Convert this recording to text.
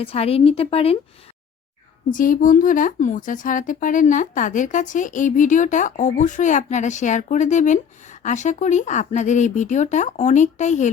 ছাড়িয়ে নিতে পারেন। যেই বন্ধুরা মোচা ছাড়াতে পারেন না তাদের কাছে এই ভিডিওটা অবশ্যই আপনারা শেয়ার করে দেবেন। আশা করি আপনাদের এই ভিডিওটা অনেকটাই হেল্প।